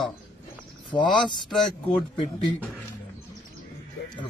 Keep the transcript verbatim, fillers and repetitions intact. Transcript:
Fast track court పెట్టి.